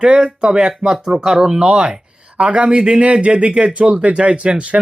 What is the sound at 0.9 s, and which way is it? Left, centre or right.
Speech, centre.